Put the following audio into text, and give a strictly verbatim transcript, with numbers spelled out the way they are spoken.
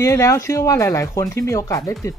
นี้แล้วเชื่อว่าหลาย ๆ คนที่มีโอกาสได้ติด